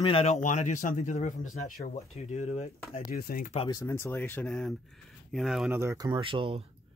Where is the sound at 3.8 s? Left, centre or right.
Left.